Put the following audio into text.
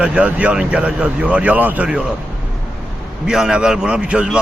Geleceğiz, yarın geleceğiz diyorlar. Yalan söylüyorlar. Bir an evvel buna bir çözüm.